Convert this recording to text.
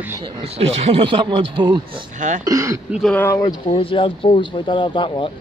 You don't have that much balls. Huh? You don't have that much balls. He has balls, but he don't have that much.